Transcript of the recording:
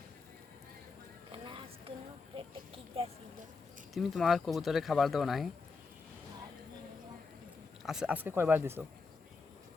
আজকে পেটে খিদা ছিল। তুমি তোমার কবুতরে খাবার দাও নাই? আজকে কয়বার দিছো?